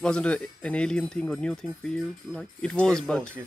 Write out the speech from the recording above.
Wasn't an alien thing or new thing for you? Like it was, but